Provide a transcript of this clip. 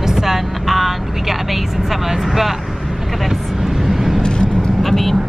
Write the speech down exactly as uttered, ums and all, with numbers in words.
The sun and we get amazing summers, but look at this. I mean,